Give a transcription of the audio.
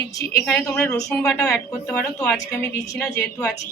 দিচ্ছি। এখানে তোমরা রসুন বাটাও অ্যাড করতে পারো, তো আজকে আমি দিচ্ছি না, যেহেতু আজকে।